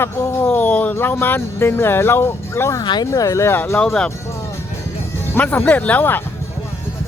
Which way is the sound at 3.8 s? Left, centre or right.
Centre.